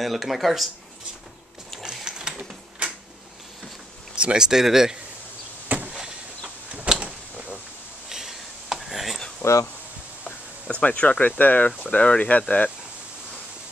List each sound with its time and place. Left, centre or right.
0.0 s speech: centre
1.8 s sewing machine: centre
4.1 s speech: centre
5.7 s a sound: right
8.1 s a sound: centre
9.4 s speech: left
10.2 s speech: left